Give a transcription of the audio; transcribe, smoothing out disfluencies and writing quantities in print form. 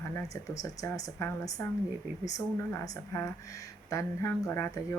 Catusaccāsabhaṃ rasaṃ ye piviṃsu narāsabhā. Taṇhaṅkarādayo